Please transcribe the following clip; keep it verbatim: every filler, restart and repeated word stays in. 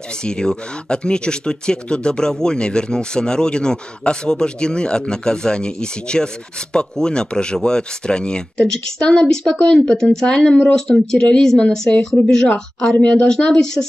В Сирию. Отмечу, что те, кто добровольно вернулся на родину, освобождены от наказания и сейчас спокойно проживают в стране. Таджикистан обеспокоен потенциальным ростом терроризма на своих рубежах. Армия должна быть в